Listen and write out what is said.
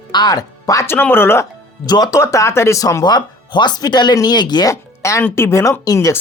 আর 5 নম্বর হলো যত তাড়াতাড়ি সম্ভব হসপিটালে নিয়ে গিয়ে অ্যান্টিভেনম ইঞ্জেকশন।